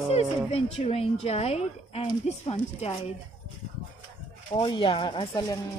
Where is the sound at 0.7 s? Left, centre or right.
Left.